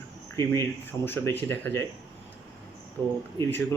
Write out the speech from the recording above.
কৃমির সমস্যা বেশি দেখা যায়। তো এই বিষয়গুলো।